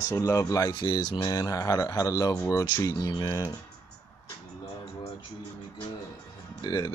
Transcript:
So love life is, man. How the love world treating you, man? The love world treating me good. Yeah.